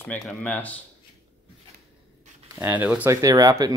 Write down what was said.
Making a mess. And it looks like they wrap it in